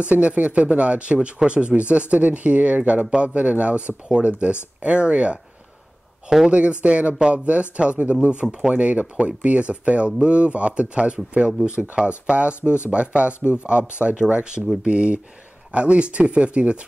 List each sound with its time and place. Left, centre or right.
0.0 s speech: right
6.5 s speech: right
12.6 s speech: left
12.9 s speech: right
13.3 s speech: left
13.7 s speech: right